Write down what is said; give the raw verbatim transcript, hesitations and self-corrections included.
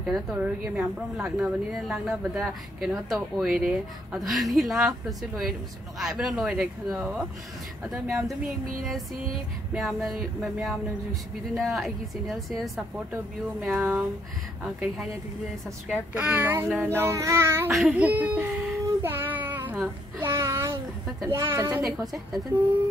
ꯀꯩꯅꯣ ꯇꯧꯔꯒꯦ ꯃꯌꯥꯝ ꯄꯨꯝꯅꯃꯛ ꯂꯥꯛꯅꯕꯅꯤꯅ ꯂꯥꯛꯅꯕꯗ ꯀꯩꯅꯣ ꯇꯧ ꯑꯣꯏꯔꯦ ꯑꯗꯣ ꯑꯅꯤ ꯂꯥꯛꯄꯁꯨ ꯂꯣꯏꯔꯦ ꯅꯨꯡꯉꯥꯏꯕꯅ ꯂꯣꯏꯔꯦ ꯈꯪꯉꯕ ꯑꯗꯣ ꯃꯌꯥꯝ ꯑꯗꯨꯝ ꯌꯦꯡꯃꯤꯟꯅꯁꯤ ꯃꯌꯥꯝꯅ ꯃꯌꯥꯝꯅ ꯅꯨꯡꯁꯤꯕꯤꯗꯨꯅ ꯑꯩꯒꯤ ꯆꯦꯅꯦꯜꯁꯦ ꯁꯞꯄꯣꯔꯠ ꯇꯧꯕꯤꯌꯨ ꯃꯌꯥꯝ ꯀꯔꯤ ꯍꯥꯏꯅꯤ ꯑꯗꯨꯗꯤ ꯁꯕꯁꯀ꯭ꯔꯥꯏꯕ ꯇꯧꯕꯤꯌꯨ ꯅꯧꯅ ꯅꯧ चंचन देखो से चंचन।